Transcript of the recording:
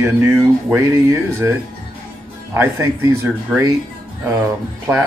A new way to use it. I think these are great platforms.